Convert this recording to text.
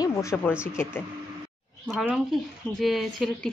বসে পড়েছি খেতে। ভাবলাম কি যে ছেলের।